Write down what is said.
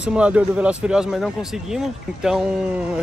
Simulador do Velozes e Furiosos, mas não conseguimos. Então eu